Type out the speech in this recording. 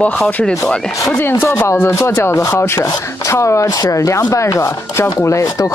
好吃的多了。不仅做包子、做饺子好吃，炒着吃、凉拌着，这菇类都。